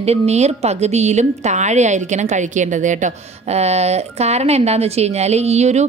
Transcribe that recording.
നേർ പകുതിയിലും താഴെയായിരിക്കണം കഴിക്കേണ്ടത് കേട്ടോ. കാരണം എന്താണെന്ന് വെച്ച് കഴിഞ്ഞാൽ ഈ ഒരു